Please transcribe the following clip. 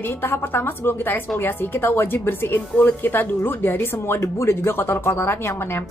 Jadi tahap pertama sebelum kita eksfoliasi, kita wajib bersihin kulit kita dulu dari semua debu dan juga kotor-kotoran yang menempel.